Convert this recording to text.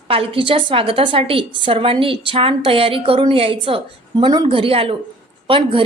पालखीच्या स्वागतासाठी सर्वांनी छान तयारी करून यायचं म्हणून घरी आलो, पण घरी.